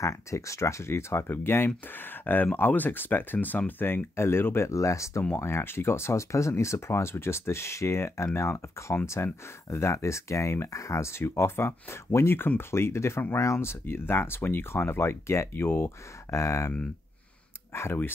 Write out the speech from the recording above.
Tactics strategy type of game. I was expecting something a little bit less than what I actually got, so I was pleasantly surprised with just the sheer amount of content that this game has to offer. When you complete the different rounds, that's when you kind of like get your how do we